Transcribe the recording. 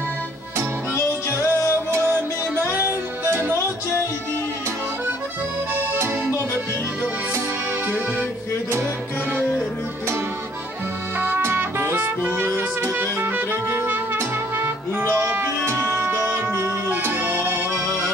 Los llevo en mi mente noche y día. No me pidas que deje de quererte después que te entregué la vida mía.